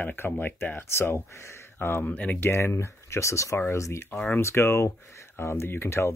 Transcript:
Kind of come like that. So, and again, just as far as the arms go, that you can tell.